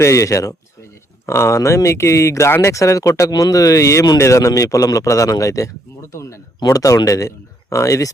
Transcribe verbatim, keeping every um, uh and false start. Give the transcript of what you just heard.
Spray చేశారు. Spray చేసినాం. ఆ, అన్న, మీకు ఈ గ్రాండెక్స్ అనేది కొట్టక ముందు ఏముండేది అన్న మీ పొలంలో ప్రధానంగా అయితే? ముడత ఉండండి. ముడత ఉండేది. ఆ, ఇది.